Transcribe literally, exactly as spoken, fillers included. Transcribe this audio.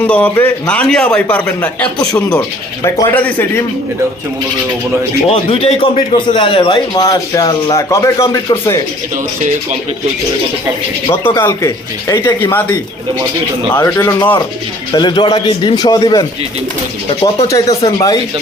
হবে না নিয়া ভাই পারবেন না, এত সুন্দর। ভাই কয়টা দিছে ডিম? এটা হচ্ছে মনে হয় মনে হয় ও দুইটাই কমপ্লিট করছে দেওয়া যায় ভাই, মাশাআল্লাহ। কবে কমপ্লিট করছে? এটা হচ্ছে কমপ্লিট করেছে গতকালকে। গতকালকে। এইটা কি মাদি? এটা মাদি, এটা নর। আর ওটা হলো নর। তাহলে জোড়া কি ডিম সহ দিবেন? জি, ডিম সহ দিব। তা কত চাইতেছেন ভাই?